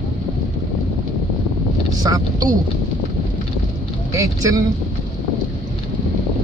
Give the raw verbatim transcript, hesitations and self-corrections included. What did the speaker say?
Satu agent.